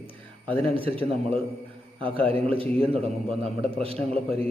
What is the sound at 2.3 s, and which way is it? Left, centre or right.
A man's voice, right.